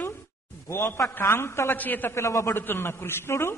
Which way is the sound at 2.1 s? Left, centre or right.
Left.